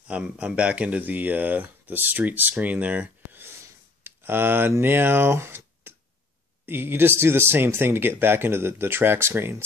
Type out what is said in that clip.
I'm back into the street screen there. Now you just do the same thing to get back into the track screen.